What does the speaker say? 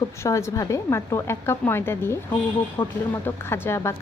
খুব সহজভাবে মাত্র 1 কাপ ময়দা দিয়ে হুবহু হোটেলের মতো খাজা বা।